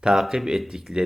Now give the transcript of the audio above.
Takip ettikleri.